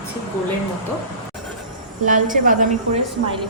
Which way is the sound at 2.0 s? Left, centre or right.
Right.